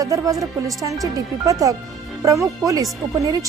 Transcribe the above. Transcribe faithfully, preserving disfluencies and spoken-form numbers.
सदर बाजार पोलीस ठाण्याचे डीपी पथक प्रमुख पोलीस उपनिरीक्षक.